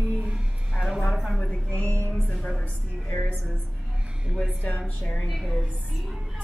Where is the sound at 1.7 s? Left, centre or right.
Left.